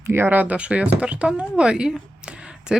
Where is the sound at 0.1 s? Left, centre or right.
Centre.